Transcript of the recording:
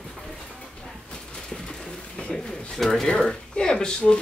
Sit right here. Yeah, but just a little.